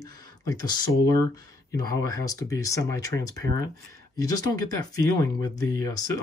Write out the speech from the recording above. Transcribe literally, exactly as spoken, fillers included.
Like the solar, you know, how it has to be semi-transparent. You just don't get that feeling with the uh,